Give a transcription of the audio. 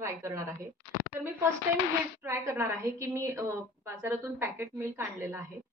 Try करणार आहे. तर मी फर्स्ट टाईम हे ट्राय करणार आहे की मी बाजारातून पॅकेट मिल्क आणलेलं आहे.